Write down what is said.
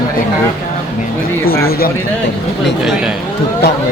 ตนแม่นผู้รู้ย่อมถ่อมตนนี่คือถูกต้องเลย